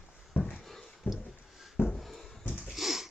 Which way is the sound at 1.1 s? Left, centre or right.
Left.